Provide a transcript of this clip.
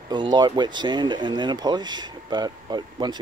A light wet sand and then a polish, but once